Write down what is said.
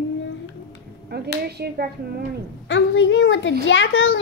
I'll get your shoes back in the morning. I'm sleeping with the jack.